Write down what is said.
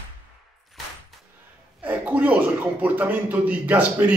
È curioso il comportamento di Gasperini.